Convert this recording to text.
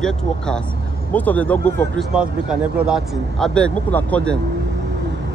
Get workers. Most of them don't go for Christmas break and every other thing. I beg, make una call them.